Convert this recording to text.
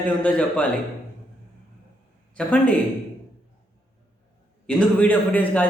ఉందో చెప్పాలి. చెప్పండి, ఎందుకు వీడియో ఫుటేజ్?